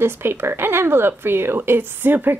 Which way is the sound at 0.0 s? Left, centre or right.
Right.